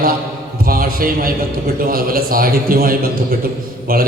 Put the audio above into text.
ഭാഷയുമായി ബന്ധപ്പെട്ടും അതുപോലെ സാഹിത്യവുമായി ബന്ധപ്പെട്ടും വളരെ.